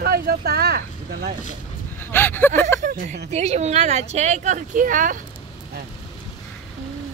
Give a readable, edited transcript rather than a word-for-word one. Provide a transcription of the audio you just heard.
Thôi sao ta? Chiếu dùng nga là chế có kia.